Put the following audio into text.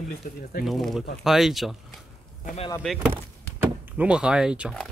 Nu mă văd. Hai aici. Hai mai la bec. Nu mă, hai aici.